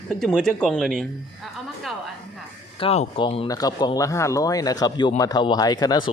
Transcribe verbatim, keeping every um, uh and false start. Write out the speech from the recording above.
ทั้งจะเหมือนจะกล่องเลยนี่ เอาเอามาเก่าอันค่ะ เก้ากล่องนะครับกล่องละห้าร้อยนะครับโยมมาถวายคณะสงฆ์